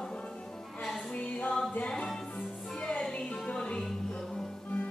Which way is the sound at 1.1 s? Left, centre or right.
Left.